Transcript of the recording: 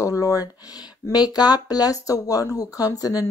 O Lord. May God bless the one who comes in the